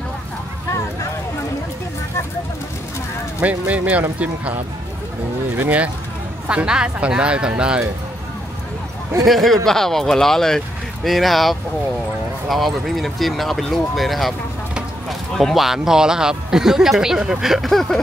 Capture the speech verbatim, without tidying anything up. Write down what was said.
ไม่ไม่ไม่เอาน้ำจิ้มครับ นี่เป็นไง สั่งได้ สั่งได้สั่งได้ คุณป้าบอกหัวเราะเลย นี่นะครับโอ้โหเราเอาแบบไม่มีน้ำจิ้มนะเอาเป็นลูกเลยนะครับ ผมหวานพอแล้วครับ ลูกจะฟิน